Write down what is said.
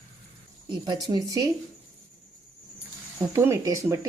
ఈ పచ్చిమిర్చి, ఉప్పు మీ టేస్ట్ని బట్టి.